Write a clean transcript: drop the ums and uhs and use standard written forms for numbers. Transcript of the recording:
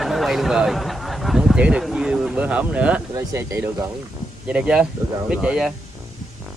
Nó quay luôn rồi, không chữ được như bữa hổm nữa. Đây xe chạy được rồi. Chạy được chưa? Được rồi. Biết chạy chưa?